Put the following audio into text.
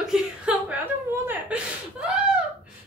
Okay, I don't want it. Ah!